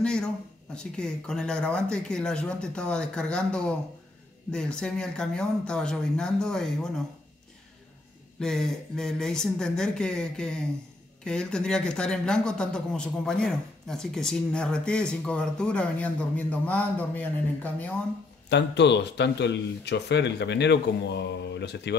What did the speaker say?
Negro, así que con el agravante que el ayudante estaba descargando del semi al camión, estaba lloviznando y bueno, le hice entender que él tendría que estar en blanco tanto como su compañero. Así que sin RT, sin cobertura, venían durmiendo mal, dormían en el camión. Están todos, tanto el chofer, el camionero, como los estibadores.